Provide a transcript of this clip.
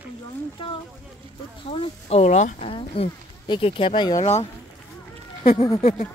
Ồ lo. Ừ. Cái khép bao nhiêu lo.